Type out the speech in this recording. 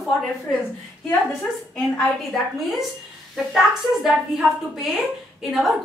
For reference, here this is NIT, that means the taxes that we have to pay in our